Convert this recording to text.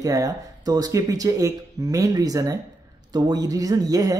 आया, तो उसके पीछे एक मेन रीज़न है। तो वो रीज़न ये है।